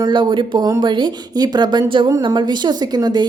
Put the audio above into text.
ഒരു പോംവഴി ഈ പ്രപഞ്ചവും നമ്മൾ വിശ്വസിക്കുന്ന.